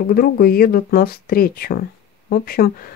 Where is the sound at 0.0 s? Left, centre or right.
Left.